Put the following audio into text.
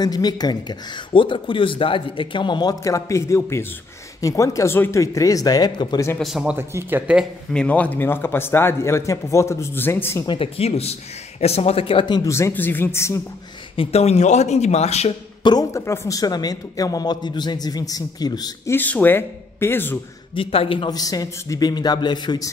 De mecânica. Outra curiosidade é que é uma moto que ela perdeu peso. Enquanto que as 883 da época, por exemplo, essa moto aqui, que é até menor, de menor capacidade, ela tinha por volta dos 250 quilos, essa moto aqui ela tem 225. Então, em ordem de marcha, pronta para funcionamento, é uma moto de 225 quilos. Isso é peso de Tiger 900, de BMW F800.